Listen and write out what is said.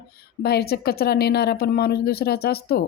बाहेरचा कचरा नेणारा पण माणूस दुसराच असतो.